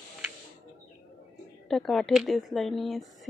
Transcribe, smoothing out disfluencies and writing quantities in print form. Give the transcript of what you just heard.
একটা কাঠের দেশলাই নিয়ে এসেছি।